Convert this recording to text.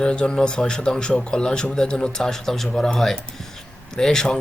জন্য 6% ও কল্যাণ সুবিধার জন্য 4% করা হয়। এই।